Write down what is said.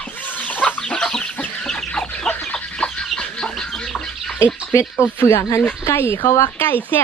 เอ็ดเป็ดอบเฟืองหันไก่เขาว่าไก่แซ่